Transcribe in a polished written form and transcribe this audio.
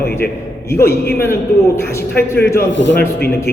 이제 이거 이기면은 또 다시 타이틀전 도전할 수도 있는.